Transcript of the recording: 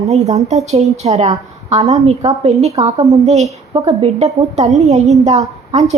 ఇదంతా చేయించారా? అనామిక పెళ్ళి కాకముందే ఒక బిడ్డకు తల్లి అయ్యిందా అని.